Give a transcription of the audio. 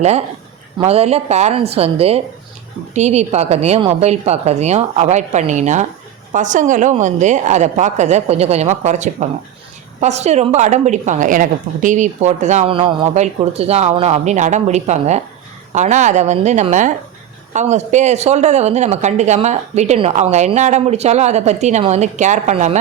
முதல்ல பேரண்ட்ஸ் வந்து TV பார்க்கறதையும் mobile பார்க்கறதையும் avoid பண்ணிங்கன்னா பசங்களும் வந்து அதை பார்க்கறத கொஞ்சம் கொஞ்சமாக குறைச்சிப்பாங்க. ஃபஸ்ட்டு ரொம்ப அடம் பிடிப்பாங்க, எனக்கு டிவி போட்டு தான் ஆகணும், மொபைல் கொடுத்து தான் ஆகணும் அப்படின்னு அடம் பிடிப்பாங்க. ஆனால் அதை வந்து நம்ம அவங்க சொல்கிறத வந்து நம்ம கண்டுக்காமல் விட்டுடணும். அவங்க என்ன அடம் பிடிச்சாலும் அதை பற்றி நம்ம வந்து கேர் பண்ணாமல்.